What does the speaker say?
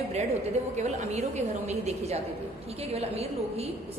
Bread होते थे वो केवल अमीरों के घरों में ही देखे जाते थे, ठीक है, केवल अमीर लोग ही।